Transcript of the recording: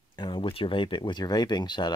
with your vaping setup.